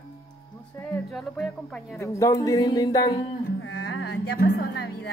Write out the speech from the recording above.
No sé, yo lo voy a acompañar. Ding dong, ding, ding, dang. Ah, ya pasó Navidad.